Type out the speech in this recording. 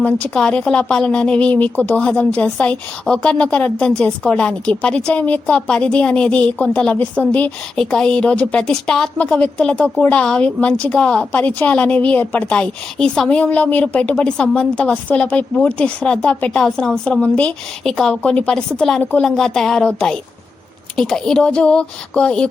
మంచి కార్యకలాపాలను అనేవి మీకు దోహదం చేస్తాయి. ఒకరినొకరు అర్థం చేసుకోవడానికి పరిచయం యొక్క పరిధి అనేది కొంత లభిస్తుంది. ఇక ఈరోజు ప్రతిష్టాత్మక వ్యక్తులతో కూడా మంచిగా పరిచయాలు అనేవి ఏర్పడతాయి. ఈ సమయంలో మీరు పెట్టుబడి సంబంధిత వస్తువులపై పూర్తి శ్రద్ధ పెట్టాల్సిన అవసరం ఉంది. ఇక కొన్ని పరిస్థితులు అనుకూలంగా తయారవుతాయి. ఇక ఈరోజు.